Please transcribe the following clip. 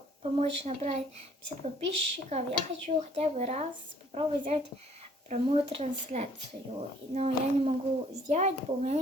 Помочь набрать 50 подписчиков, я хочу хотя бы раз попробовать сделать прямую трансляцию. Но я не могу сделать, бо у меня